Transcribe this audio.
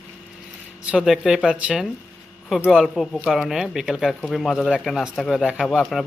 So দেখতেই পাচ্ছেন খুবই অল্প উপকরণে বিকেলকার খুবই মজাদার একটা নাস্তা করে দেখাবো। আপনারা।